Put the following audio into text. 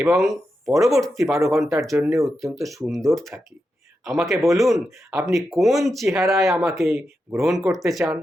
এবং পরবর্তী 12 ঘন্টার জন্যে অত্যন্ত সুন্দর থাকি। আমাকে বলুন, আপনি কোন চেহারায় আমাকে গ্রহণ করতে চান?